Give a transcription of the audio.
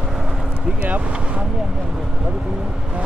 ठीक है आप? हाँ जी, हाँ जी, हाँ जी।